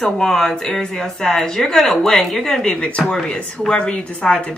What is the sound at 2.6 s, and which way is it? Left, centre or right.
Speech, left.